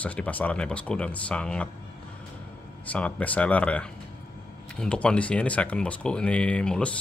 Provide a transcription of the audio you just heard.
Sukses di pasaran ya bosku, dan sangat sangat best seller ya. Untuk kondisinya ini second bosku, ini mulus.